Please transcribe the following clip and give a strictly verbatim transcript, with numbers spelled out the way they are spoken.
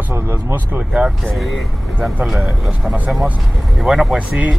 Los muscle car que, Sí. que tanto le- los conocemos. Y bueno, pues sí.